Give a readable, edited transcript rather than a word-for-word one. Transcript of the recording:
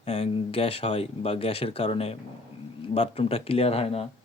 Gas হয় বা গ্যাসের কারণে বাথরুমটা ক্লিয়ার হয় না।